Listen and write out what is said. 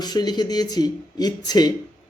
লিখে দিয়েছি ইচ্ছে।